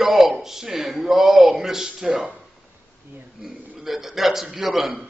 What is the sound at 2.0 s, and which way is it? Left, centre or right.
Speech, right.